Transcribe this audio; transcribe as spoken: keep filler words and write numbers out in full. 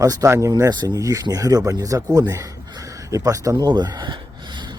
Останні внесені їхні грьобані закони і постанови.